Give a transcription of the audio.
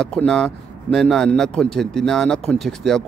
Na content na context ya.